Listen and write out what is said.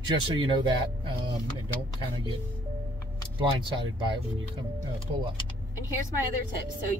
Just so you know that, and don't kind of get blindsided by it when you come pull up. And here's my other tip. So